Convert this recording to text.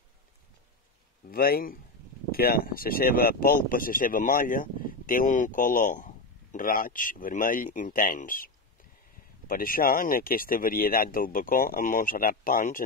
Veiem que la seva polpa, la seva molla, té un color roig, vermell intens. Per això, en aquesta varietat del bacó, en Montserrat Pons.